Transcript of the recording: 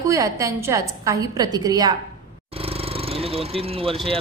ऐकूया त्यांच्याच काही प्रतिक्रिया. गेली 2-3 वर्ष या.